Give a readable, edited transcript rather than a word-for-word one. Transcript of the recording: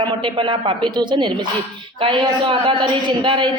मोठेपणा पापी तूच निर्मिसी. काही असो आता तरी चिंता रहित.